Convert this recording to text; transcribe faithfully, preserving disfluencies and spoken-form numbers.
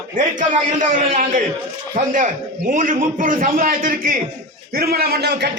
நெருக்கமாக இருந்தவர்கள் நாங்கள். அந்த மூன்று முப்பது சமுதாயத்திற்கு திருமண மண்டபம் கட்டி.